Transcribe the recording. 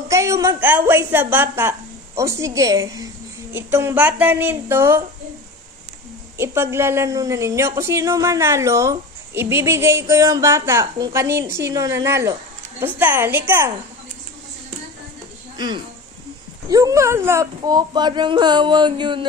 Huwag kayo mag-away sa bata. O sige, itong bata nito, ipaglalaro na ninyo. Kung sino manalo, ibibigay ko yung bata kung sino nanalo. Basta, halika. Yung anak ko, parang hawang yun.